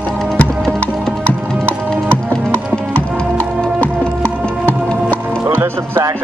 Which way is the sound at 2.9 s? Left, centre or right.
Left.